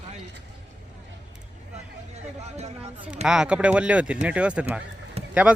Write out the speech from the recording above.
हां, कपडे वल्ले होतील, नीट व्यवस्थित मार त्या बाजू.